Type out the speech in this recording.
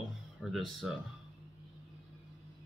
Or this.